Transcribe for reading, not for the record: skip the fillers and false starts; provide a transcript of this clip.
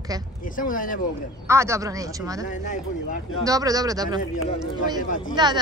Je, samo da je ne Bog. A, dobro, nećemo, da. Najbolji ovako. Dobro. Da.